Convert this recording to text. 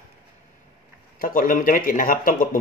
ถ้ากดเลยมันจะไม่ติดนะครับต้องกดปุ่ม